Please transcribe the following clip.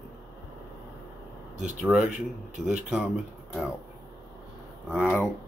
This direction to this comma out. And I don't